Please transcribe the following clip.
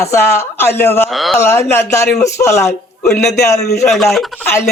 আচ্ছা আইলে ফালাই না দাড়ি মুছ ফালাই, অন্য দেওয়ার বিষয় নাই। আইলে।